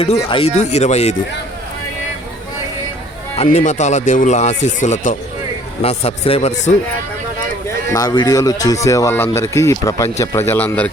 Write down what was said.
7/5/25. అన్ని మతాల దేవుళ్ళ ఆశీస్సులతో నా సబ్స్క్రైబర్సు, నా వీడియోలు చూసే వాళ్ళందరికీ, ఈ ప్రపంచ ప్రజలందరికీ.